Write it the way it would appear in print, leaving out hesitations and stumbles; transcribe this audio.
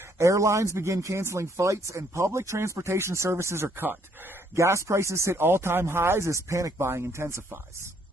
Airlines begin canceling flights and public transportation services are cut. Gas prices hit all-time highs as panic buying intensifies.